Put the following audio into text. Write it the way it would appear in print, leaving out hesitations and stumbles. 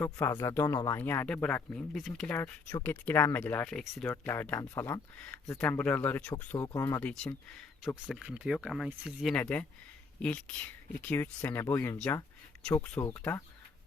Çok fazla don olan yerde bırakmayın. Bizimkiler çok etkilenmediler -4'lerden falan. Zaten buraları çok soğuk olmadığı için çok sıkıntı yok ama siz yine de ilk 2-3 sene boyunca çok soğukta.